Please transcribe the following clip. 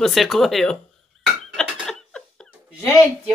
Você correu. Gente,